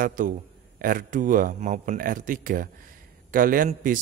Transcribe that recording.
R2 maupun R3, kalian bisa